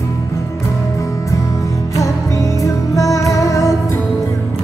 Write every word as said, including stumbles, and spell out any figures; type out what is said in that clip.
Happy a mile through.